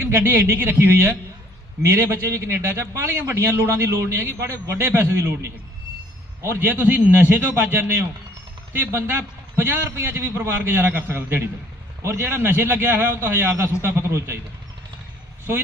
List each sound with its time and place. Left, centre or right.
0.0 s a man's voice: right